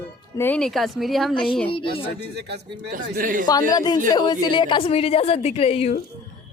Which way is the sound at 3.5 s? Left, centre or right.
Centre.